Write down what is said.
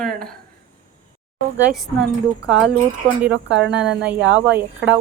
ನೋಡೋಣ. ಗೈಸ್, ನಂದು ಕಾಲು ಊದ್ಕೊಂಡಿರೋ ಕಾರಣ ನನ್ನ ಯಾವ ಎಕ್ಕಡ.